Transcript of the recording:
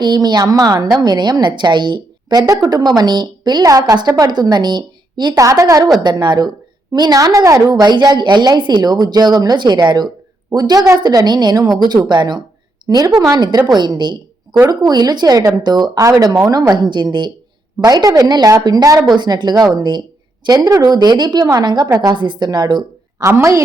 మీ అమ్మ అందం వినయం నచ్చాయి. పెద్ద కుటుంబమని, పిల్ల కష్టపడుతుందని ఈ తాతగారు వద్దన్నారు. మీ నాన్నగారు వైజాగ్ ఎల్ఐసిలో ఉద్యోగంలో చేరారు. ఉద్యోగస్తుడని నేను మొగ్గు చూపాను. నిరుపమ నిద్రపోయింది. కొడుకు ఇల్లు చేరటంతో ఆవిడ మౌనం వహించింది. బయట వెన్నెల పిండారబోసినట్లుగా ఉంది. చంద్రుడు దేదీప్యమానంగా ప్రకాశిస్తున్నాడు. అమ్మ.